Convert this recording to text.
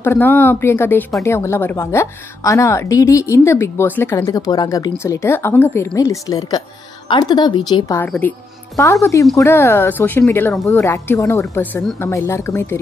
அப்புறம் தான் பிரியங்கா தேஷ்பாண்டே அவங்கெல்லாம் வருவாங்க. ஆனா டிடி இந்த பிக் பாஸ்ல கலந்துக்க போறாங்க அப்படின்னு சொல்லிட்டு அவங்க பேருமே லிஸ்ட்ல இருக்கு. அடுத்ததா விஜய் பார்வதி. பார்வதியும் கூட சோசியல் மீடியால ரொம்பவே ஒரு ஆக்டிவான ஒரு பர்சன், நம்ம எல்லாருக்குமே தெரியும்.